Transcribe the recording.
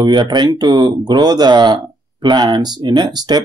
We are trying to grow the plants in a step.